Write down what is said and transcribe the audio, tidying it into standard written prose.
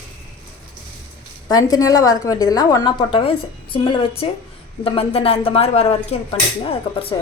தனித்தனியெல்லாம் வதக்க வேண்டியதெல்லாம் ஒன்றா போட்டாவே சிம்மில் வச்சு இந்த மாதிரி வர வரைக்கும் இது பண்ணிக்கோங்க. அதுக்கப்புறம்.